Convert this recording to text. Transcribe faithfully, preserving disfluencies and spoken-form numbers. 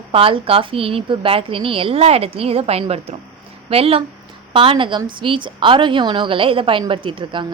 பால், coffee, இனிப்பு, பேக்கரின்னு எல்லா இடத்துலையும் இதை பயன்படுத்துகிறோம். வெல்லம், பானகம், ஸ்வீட்ஸ், ஆரோக்கிய உணவுகளை இதை பயன்படுத்திகிட்டு இருக்காங்க.